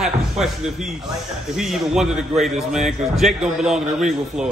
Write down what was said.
I have to question if he even one of the greatest, man, because Jake don't belong in the ring with Floyd.